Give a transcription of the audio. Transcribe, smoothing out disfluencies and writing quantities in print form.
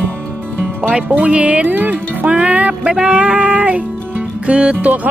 ปล่อยปูหินมาบ๊ายบาย คือตัวเขา